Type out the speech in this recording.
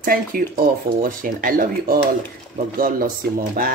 Thank you all for watching. I love you all, but God loves you more. Bye.